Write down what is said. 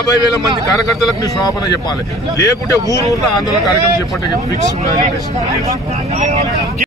50,000 మంది కార్యకర్తలకు నీ క్షమాపణ చెప్పాలి. లేకుంటే ఊరు ఊర్లో ఆందోళన కార్యక్రమం చేపట్టే ఫిక్స్ ఉందని చెప్పేసి.